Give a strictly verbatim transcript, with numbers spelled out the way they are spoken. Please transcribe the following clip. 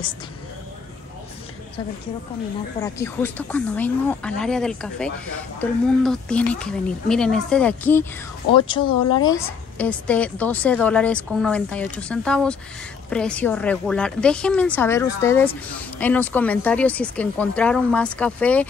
Este. A ver, quiero caminar por aquí. Justo cuando vengo al área del café, todo el mundo tiene que venir. Miren, este de aquí, ocho dólares. Este, doce dólares con noventa y ocho centavos. Precio regular. Déjenme saber ustedes en los comentarios si es que encontraron más café.